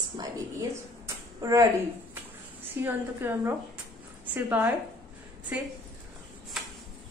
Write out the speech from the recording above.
My baby is ready. See on the camera. Say bye. Say.